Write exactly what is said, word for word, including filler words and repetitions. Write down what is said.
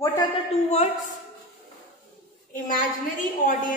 What are the two words? Imaginary audience.